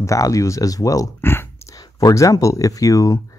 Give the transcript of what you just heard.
Values as well. For example, if you